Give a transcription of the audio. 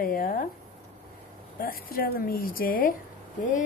Bastıralım iyice ve